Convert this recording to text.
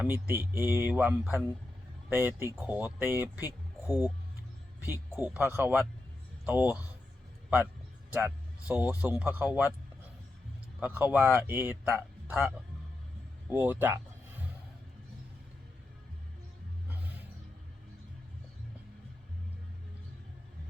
Evaṃ bhanteti kho te bhikkhū bhagavato paccassosuṃ. Bhagavā etadavoca.